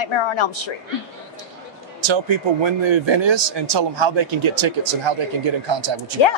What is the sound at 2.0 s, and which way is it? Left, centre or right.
A man's voice, right.